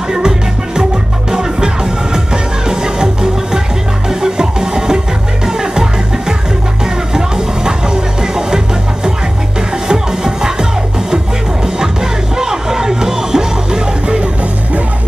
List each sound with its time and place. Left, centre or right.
2.7 s music: right
9.8 s music: right
12.4 s music: centre